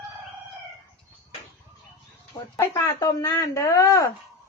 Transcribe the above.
ไฟฟ้าต้มน้ำเด้อ